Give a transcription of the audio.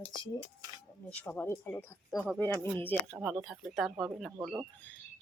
আছি। মানে সবারই ভালো থাকতে হবে, আমি নিজে একা ভালো থাকলে তার হবে না বলো।